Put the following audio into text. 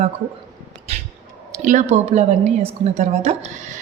ఇలా పోపులు అవన్నీ వేసుకున్న తర్వాత.